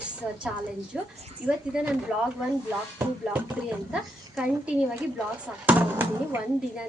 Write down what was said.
Challenge. ಇವತ್ತಿನ ನಾನು vlog 1, vlog 2, vlog 3 ಅಂತ ಕಂಟಿನ್ಯೂ ಆಗಿ ವ್ಲಾಗ್ಸ್ ಹಾಕ್ತಾ ಹೋಗ್ತೀನಿ. ಒಂದು ದಿನ.